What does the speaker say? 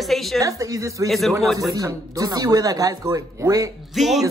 That's the easiest way to see where that guy's going. Yeah. Where the